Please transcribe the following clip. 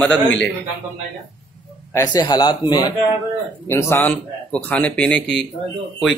मदद मिले। ऐसे हालात में इंसान को खाने पीने की कोई।